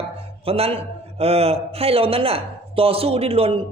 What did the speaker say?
เพราะนั้น ให้เรานั้นน่ะต่อสู้ดิ้นรน